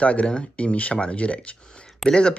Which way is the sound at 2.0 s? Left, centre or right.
Centre.